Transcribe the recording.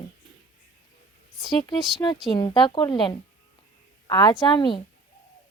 শ্রীকৃষ্ণ চিন্তা করলেন, আজ আমি।